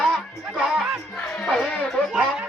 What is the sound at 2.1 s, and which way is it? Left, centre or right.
Speech, centre.